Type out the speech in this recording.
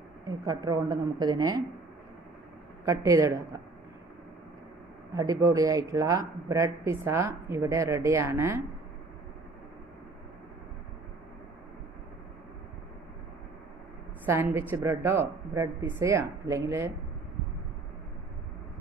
ഈ കട്ടർ കൊണ്ട് നമുക്കിതിനെ കട്ട് ചെയ്തെടുക്കാം. അടിപൊളിയായിട്ടുള്ള ബ്രെഡ് പിസ്സ ഇവിടെ റെഡിയാണ്. സാൻഡ്വിച്ച് ബ്രെഡോ ബ്രെഡ് പിസ്സയോ അല്ലെങ്കിൽ.